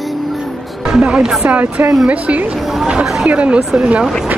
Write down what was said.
بعد ساعتين مشي أخيرا وصلنا.